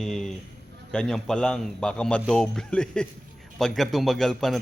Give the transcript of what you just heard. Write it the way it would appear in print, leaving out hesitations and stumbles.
Ganyan pa lang, baka madoble. Pagka tumagal pa ng